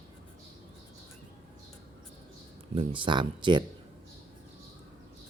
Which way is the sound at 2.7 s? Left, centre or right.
Right.